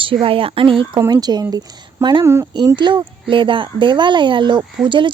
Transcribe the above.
శివాయ అని కామెంట్ చేయండి. మనం ఇంట్లో లేదా దేవాలయాల్లో పూజలు.